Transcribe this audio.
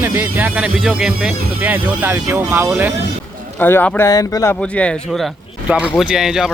બે ત્યાં કને બીજો કેમ્પ હે, તો ત્યાં જોતા આવી કેવો માહોલ હે. આજે આપણે અહીંયા પેલા પહોંચી આવ્યા છોરા, તો આપણે પહોંચી અહીંયા જો.